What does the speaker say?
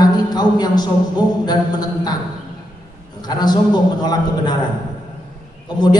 Kaum yang sombong dan menentang. Karena sombong menolak kebenaran. Kemudian.